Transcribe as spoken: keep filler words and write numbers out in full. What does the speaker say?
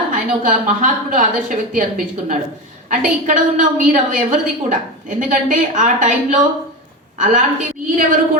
ఆయన ఒక మహాత్ముడు, ఆదర్శ వ్యక్తి అనిపించుకున్నాడు. అంటే ఇక్కడ ఉన్న మీరు ఎవరిది కూడా, ఎందుకంటే ఆ టైంలో అలాంటి మీరెవరు కూడా.